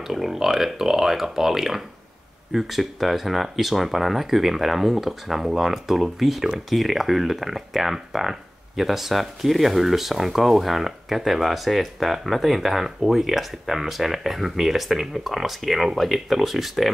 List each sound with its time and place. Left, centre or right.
0.0 s speech: centre